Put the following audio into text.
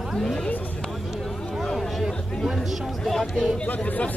J'ai moins de chances de rater.